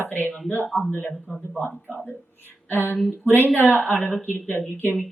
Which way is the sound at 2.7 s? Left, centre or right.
Left.